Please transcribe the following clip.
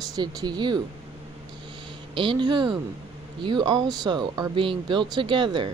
To you, in whom you also are being built together.